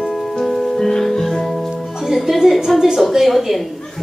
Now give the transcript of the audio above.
其实对唱这首歌有点。